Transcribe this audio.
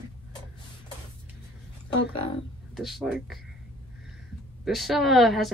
Okay. This has a